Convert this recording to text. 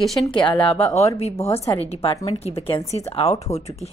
के अलावा और भी बहुत सारे डिपार्टमेंट की वैकेंसीज आउट हो चुकी।